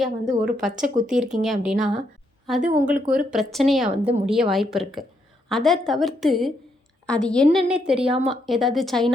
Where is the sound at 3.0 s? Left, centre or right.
Right.